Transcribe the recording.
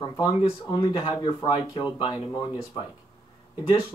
From fungus, only to have your fry killed by an ammonia spike. Additionally,